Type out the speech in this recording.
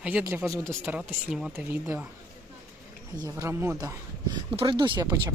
А я для вас буду старатися знімати відео. Євромода. Ну, пройдусь я хоча б.